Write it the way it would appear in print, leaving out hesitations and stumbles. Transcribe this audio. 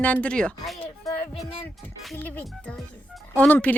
Dinlendiriyor. Hayır, Furby'nin pili bitti o yüzden. Onun pili.